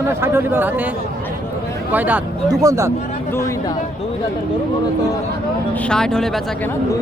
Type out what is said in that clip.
60 হলে। দাঁতে কয় দাঁত? দুকন দাঁত। দুই দাঁত। দুই দাঁতের গরু মূলত 60 হলে বেচা কেনা। দুই।